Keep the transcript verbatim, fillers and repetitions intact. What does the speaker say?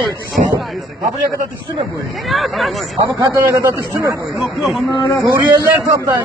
Ha buraya kadar düştü mü bu iş? Ha bu kadına kadar düştü mü bu iş? Yok yok, ondan alakası. Suriyeliler toplayın.